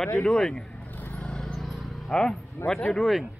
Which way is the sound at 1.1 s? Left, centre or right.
Centre.